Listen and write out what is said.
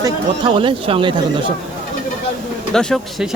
কথা বলে সঙ্গেই থাকুন দর্শক। দর্শক সেই।